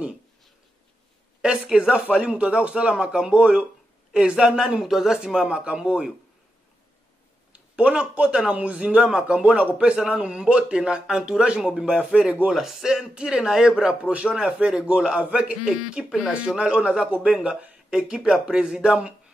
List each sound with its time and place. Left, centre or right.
1.4 s speech: centre
7.5 s speech: right
9.4 s speech: right
12.5 s speech: centre